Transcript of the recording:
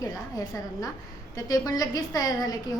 केला ह्या सरांना, तर ते पण लगेच तयार झाले की.